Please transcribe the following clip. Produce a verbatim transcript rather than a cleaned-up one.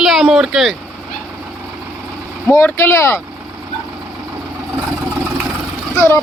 لیا موڑ کے، موڑ کے لیا۔ تیرا۔